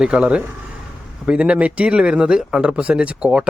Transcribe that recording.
Colour. അപ്പോൾ ഇതിന്റെ material വരുന്നത് 100% കോട്ടൺ.